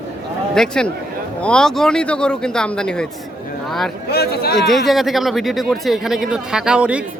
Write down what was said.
দেখছেন অগণিত গরু কিন্তু আমদানি হয়েছে। আর যেই জায়গা থেকে আমরা ভিডিওটি করছি এখানে কিন্তু থাকাও রিস্ক।